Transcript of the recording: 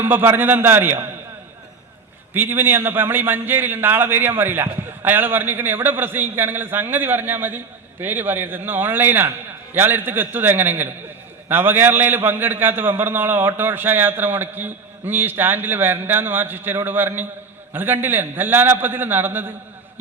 മുമ്പ് പറഞ്ഞത് എന്താ അറിയോ? പിരിവിന് എന്നപ്പോൾ നമ്മൾ ഈ മഞ്ചേരിയിലുണ്ട്, ആളെ പേര് ഞാൻ പറയില്ല. അയാൾ പറഞ്ഞിരിക്കണ എവിടെ പ്രസംഗിക്കുകയാണെങ്കിലും സംഗതി പറഞ്ഞാൽ മതി, പേര് പറയരുത്. ഇന്ന് ഓൺലൈനാണ്, ഇയാളെടുത്തേക്ക് എത്തുന്നത് എങ്ങനെയെങ്കിലും. നവകേരളയിൽ പങ്കെടുക്കാത്ത പെമ്പർന്നോളം ഓട്ടോറിക്ഷ യാത്ര മുടക്കി ഇനി ഈ സ്റ്റാൻഡിൽ വരണ്ടെന്ന് മാർക്സിസ്റ്റരോട് പറഞ്ഞ്. നിങ്ങൾ കണ്ടില്ലേ എന്തെല്ലാം അപ്പത്തിൽ നടന്നത്?